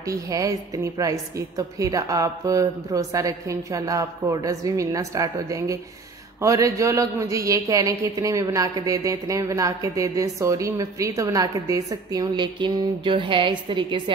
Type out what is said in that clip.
है इतनी प्राइस की, तो फिर आप भरोसा रखें, इंशाल्लाह आपको ऑर्डर्स भी मिलना स्टार्ट हो जाएंगे। और जो लोग मुझे ये कह रहे हैं कि इतने में बना के दे दें, इतने में बना के दे दें, सॉरी मैं फ्री तो बना के दे सकती हूँ, लेकिन जो है इस तरीके से।